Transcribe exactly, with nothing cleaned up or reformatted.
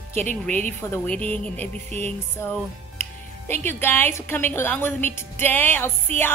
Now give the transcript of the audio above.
Getting ready for the wedding and everything. So thank you guys for coming along with me today. I'll see y'all.